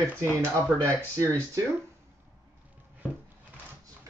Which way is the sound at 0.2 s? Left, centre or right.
Right.